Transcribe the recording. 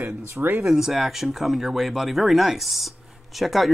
Ravens action coming your way, buddy. Very nice. Check out your